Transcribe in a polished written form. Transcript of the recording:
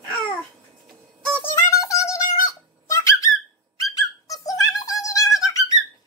Oh. If you love us and you know it, go. If you love us and you know it, go.